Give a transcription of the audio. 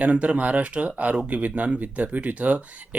त्यानंतर महाराष्ट्र आरोग्य विज्ञान विद्यापीठ इथं.